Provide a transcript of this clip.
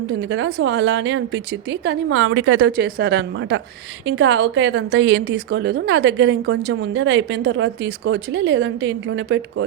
ఉంటుంది కదా, సో అలానే అనిపించింది. కానీ మామిడికాయతో చేశారనమాట. ఇంకా ఆవకాయ అదంతా ఏం తీసుకోలేదు. నా దగ్గర ఇంకొంచెం ఉంది, అది అయిపోయిన తర్వాత తీసుకోవచ్చులే, లేదంటే ఇంట్లోనే పెట్టుకోవచ్చు.